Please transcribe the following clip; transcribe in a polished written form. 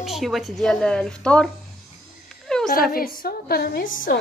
شيوات ديال الفطور. ايوا صافي. تراميسو.